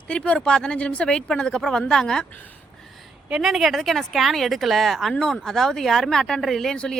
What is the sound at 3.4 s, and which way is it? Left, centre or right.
Speech, centre.